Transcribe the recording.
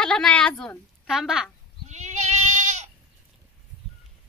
झाला नाही अजून, थांबा.